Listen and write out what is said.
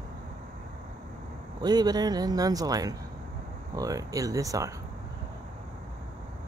Way better than Nuns Alone or Île des Sœurs.